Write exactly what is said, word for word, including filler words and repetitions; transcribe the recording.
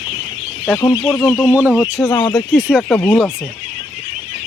এখন পর্যন্ত মনে হচ্ছে যে আমাদের কিছু একটা ভুল আছে।